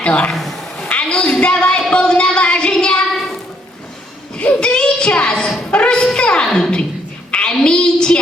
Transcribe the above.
Ану, здавай повноваження. Твій час розтанутий, а мій час.